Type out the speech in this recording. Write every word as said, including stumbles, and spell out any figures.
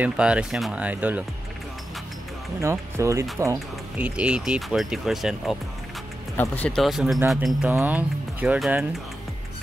Yung pares niya, mga idol, oh. Ano, solid pa, oh. eight eighty, forty percent off. Tapos ito, sunod natin tong Jordan.